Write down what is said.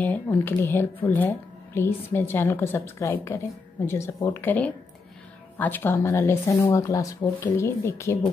है उनके लिए हेल्पफुल है। प्लीज़ मेरे चैनल को सब्सक्राइब करें, मुझे सपोर्ट करें। आज का हमारा लेसन होगा क्लास 4 के लिए। देखिए बुक।